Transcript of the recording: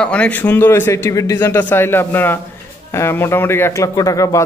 অনেক সুন্দর হয়েছে এই টিভির ডিজাইনটা। চাইলে আপনারা মোটামুটি 1 লক্ষ টাকা।